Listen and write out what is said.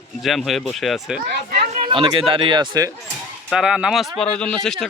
Jam হয়ে বসে আছে, অনেকে দাঁড়িয়ে আছে, তারা নামাজ পড়ার জন্য চেষ্টা।